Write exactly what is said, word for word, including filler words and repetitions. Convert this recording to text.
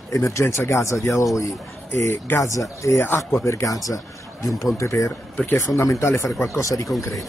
Emergenza Gaza di A O I e Gaza e Acqua per Gaza di Un Ponte Per, perché è fondamentale fare qualcosa di concreto.